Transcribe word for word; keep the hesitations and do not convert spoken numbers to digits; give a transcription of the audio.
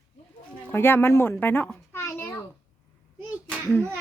ขออย่ามันหมุนไปเนาะ ถ่ายแน่ นี่ อืม